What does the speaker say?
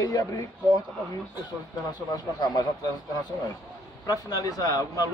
E abrir porta para vir pessoas internacionais para cá, mais atletas internacionais. Para finalizar, alguma